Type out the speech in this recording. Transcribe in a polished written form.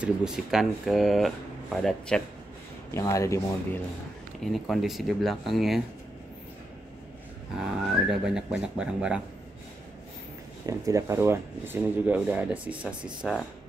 Distribusikan ke pada cat yang ada di mobil. Ini kondisi di belakangnya. Nah, udah banyak-banyak barang-barang yang tidak karuan. Di sini juga udah ada sisa-sisa.